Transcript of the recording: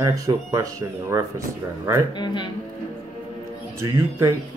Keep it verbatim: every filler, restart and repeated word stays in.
Ask you a question in reference to that, right? Mm-hmm. Do you think